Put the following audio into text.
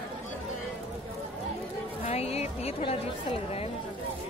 हाँ, ये थोड़ा अजीब सा लग रहा है मुझे।